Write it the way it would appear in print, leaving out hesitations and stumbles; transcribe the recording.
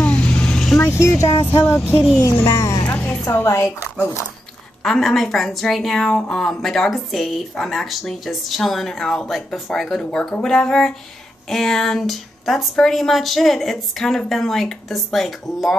And my huge ass Hello Kitty in the back. Okay, so like, oh, I'm at my friend's right now. My dog is safe. I'm actually just chilling out like before I go to work or whatever. And that's pretty much it. It's kind of been like this like long.